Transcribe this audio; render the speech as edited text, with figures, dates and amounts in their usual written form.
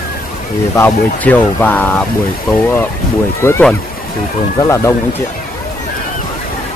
Thì vào buổi chiều và buổi tối, buổi cuối tuần thì thường rất là đông anh chị ạ.